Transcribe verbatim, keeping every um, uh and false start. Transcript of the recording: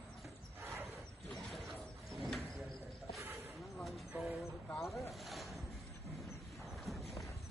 ហ្នឹងឡើងតទៅកើត។